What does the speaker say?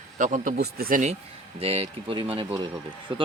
তখন তো বুঝতেছেনই যে কি পরিমাণে বড়ই হবে। সুতরাং।